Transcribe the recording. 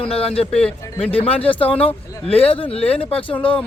ఉన్నదని చెప్పి మేము డిమాండ్ చేస్తూ ఉన్నాం. లేని పక్షంలో.